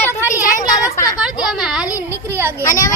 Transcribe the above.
તૂટી જાય તો રસ્તો કરી દો, અમે હાલીને નીકળી આગળ. અને અમે.